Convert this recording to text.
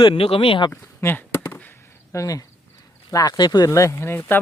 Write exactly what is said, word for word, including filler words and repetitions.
พื้นอยู่ก็มีครับ เนี่ย เรื่องนี้ ลากใส่พื้นเลยนี่ต